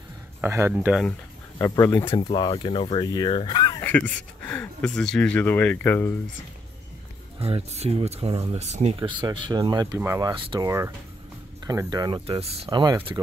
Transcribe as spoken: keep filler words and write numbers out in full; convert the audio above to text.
I hadn't done a Burlington vlog in over a year because this is usually the way it goes. All right, see what's going on in the sneaker section. Might be my last store. Kind of done with this. I might have to go.